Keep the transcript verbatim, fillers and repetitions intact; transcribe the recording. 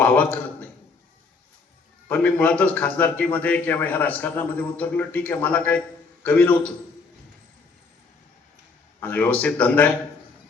वाहवा करत नाही, पण मी मुळातच खासदारकीमध्ये किंवा ह्या राजकारणामध्ये उतरलो, ठीक आहे, मला काही कमी नव्हतं, माझा व्यवस्थित धंदा आहे.